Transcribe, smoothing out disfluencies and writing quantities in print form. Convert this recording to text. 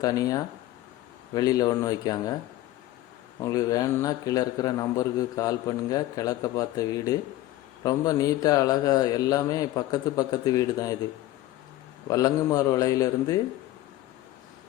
தனியாக வெளியில் ஒன்று வைக்காங்க. உங்களுக்கு வேணும்னா கீழே இருக்கிற நம்பருக்கு கால் பண்ணுங்கள். கிழக்க பார்த்த வீடு ரொம்ப நீட்டாக அழகாக எல்லாமே பக்கத்து பக்கத்து வீடு தான் இது. வல்லங்குமார் வலையிலேருந்து.